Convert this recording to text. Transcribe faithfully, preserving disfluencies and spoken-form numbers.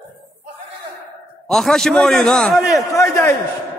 Axıra kimi oynayın ha. Ali, çay dəyiş.